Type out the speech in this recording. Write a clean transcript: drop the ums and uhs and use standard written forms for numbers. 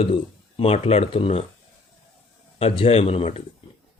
మాట్లాడుతున్న అధ్యాయం అన్నమాట.